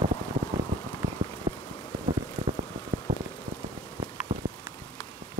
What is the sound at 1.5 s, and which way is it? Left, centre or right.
Rain, right.